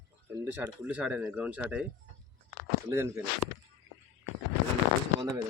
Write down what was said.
రెండు short, full short అయినాయి. Ground short అయ్యి ఫుల్ చనిపోయినాయి. 100 మీద.